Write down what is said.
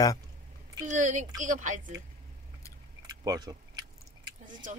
就是另一个牌子。不好吃。还是走。